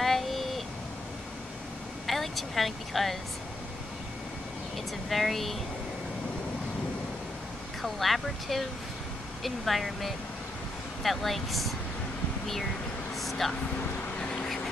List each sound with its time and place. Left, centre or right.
0.0 s a sound: centre
2.0 s speech: centre
5.1 s speech: centre
7.8 s speech: centre
13.1 s a sound: centre
14.2 s vehicle: left